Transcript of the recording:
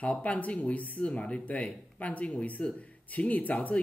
好，半径为4嘛，对不对？半径为4，请你找这。